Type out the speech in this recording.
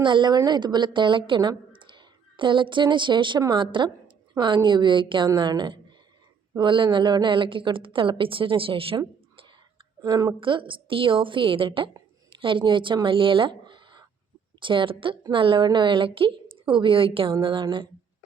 നല്ലവണ്ണം ഇതുപോലെ തിളയ്ക്കണം. തിളച്ചതിന് ശേഷം മാത്രം വാങ്ങി ഉപയോഗിക്കാവുന്നതാണ്. ഇതുപോലെ നല്ലവണ്ണം ഇളക്കി കൊടുത്ത് തിളപ്പിച്ചതിന് ശേഷം നമുക്ക് തീ ഓഫ് ചെയ്തിട്ട് അരിഞ്ഞു വെച്ച മല്ലിയില ചേർത്ത് നല്ലവണ്ണം ഇളക്കി ഉപയോഗിക്കാവുന്നതാണ്.